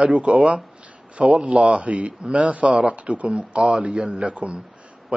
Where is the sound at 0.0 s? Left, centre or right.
Right.